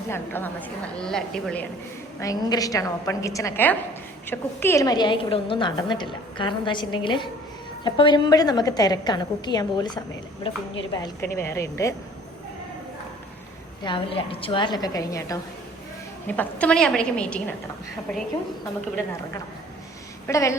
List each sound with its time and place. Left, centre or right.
0.1 s a woman's voice: centre
2.2 s a woman's voice: centre
13.8 s a woman's voice: centre
20.2 s a woman's voice: centre